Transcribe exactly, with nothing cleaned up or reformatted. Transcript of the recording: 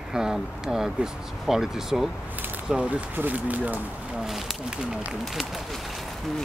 Um, uh, good quality sole. So this could be the um, uh, something like you can see.